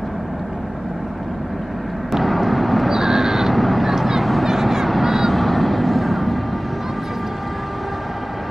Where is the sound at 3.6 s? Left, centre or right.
Centre.